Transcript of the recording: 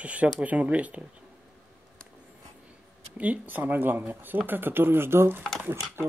68 рублей стоит. И самая главная посылка, которую я ждал.